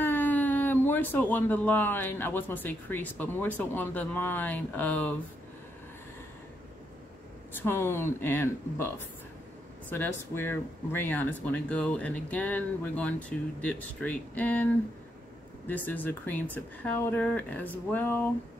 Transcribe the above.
More so on the line, I was gonna say crease, but more so on the line of tone and buff. So that's where Raion is gonna go. And again, we're going to dip straight in. This is a cream to powder as well.